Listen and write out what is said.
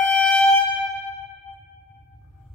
(no speech)